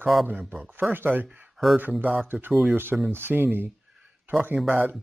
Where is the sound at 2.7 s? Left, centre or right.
Right.